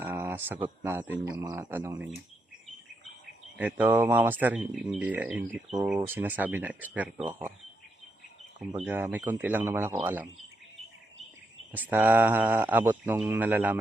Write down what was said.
Sagot natin yung mga tanong ninyo. Ito mga master, hindi ko sinasabi na eksperto ako. Kumbaga may konti lang naman ako alam. Basta abot nung nalalaman.